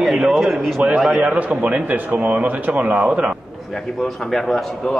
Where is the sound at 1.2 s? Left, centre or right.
Right.